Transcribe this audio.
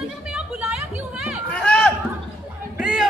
हमें आप बुलाया क्यों है? प्रिय।